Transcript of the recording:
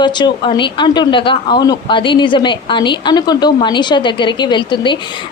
అని అంటుండగా, అవును అది నిజమే అని అనుకుంటూ మనీషా దగ్గరికి వెళ్తుంది.